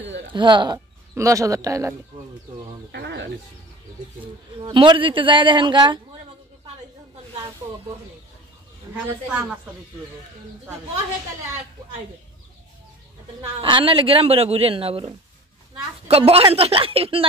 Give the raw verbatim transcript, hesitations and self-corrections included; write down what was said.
হ্যাঁ, দশ হাজার টাকা লাগে। মসজিদে যায় দেখেন গা। আর নাহলে গ্রাম বেরো ঘুরেন না বড় বহেন তো। না।